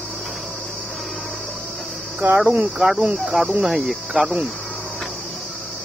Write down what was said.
काडुंग काडुंग काडुंग है ये काडुंग।